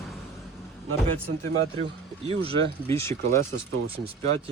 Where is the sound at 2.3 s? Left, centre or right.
Right.